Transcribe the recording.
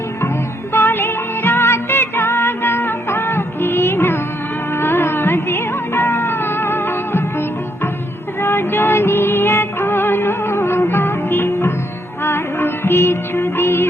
বলে রাত জাগা পাখি না যেও না, রজনী এখনো বাকি আরো কিছু।